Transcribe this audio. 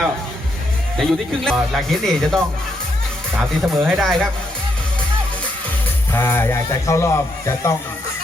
จะอยู่ที่ครึ่งแรก หลักหินนี่จะต้อง ตามตีเสมอให้ได้ครับ ถ้าอยากจะเข้ารอบจะต้อง